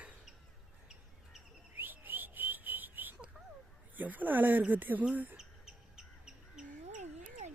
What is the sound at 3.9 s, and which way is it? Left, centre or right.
A woman's voice, right.